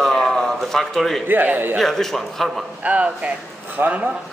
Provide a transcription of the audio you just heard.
The factory? Yeah. Yeah, this one, Harma. Oh, okay. Harma?